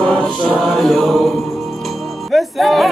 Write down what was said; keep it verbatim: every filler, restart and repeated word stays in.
Shalom.